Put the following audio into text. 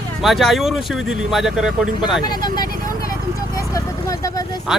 माझ्या आईवरून शिवी दिली, माझ्याकडे रेकॉर्डिंग पण आहे. आम्हाला दमदाटी देऊन गेले, तुमच्यावर केस करतो, तुम्हाला जबरदस्ती.